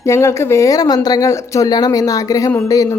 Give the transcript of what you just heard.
ഞങ്ങൾക്ക് വേറെ മന്ത്രങ്ങൾ ചൊല്ലണം എന്ന് ആഗ്രഹമുണ്ട്.